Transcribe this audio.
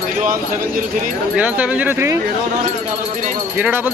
01703 0703 0 33। 0।